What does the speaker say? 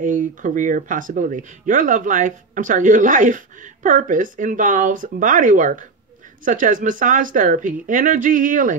A career possibility. Your life purpose involves body work, such as massage therapy, energy healing.